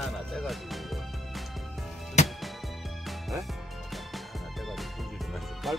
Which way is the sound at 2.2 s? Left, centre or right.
Left.